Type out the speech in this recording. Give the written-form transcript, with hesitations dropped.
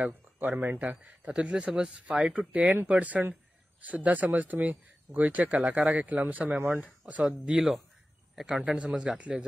गोवोरमेंटाक, तातूंतले समज 5 to 10% सुद्दां समज तुमी गोंयच्या कलाकाराक एक lump sum amount असो दिलो, एकावंटान समज घातले.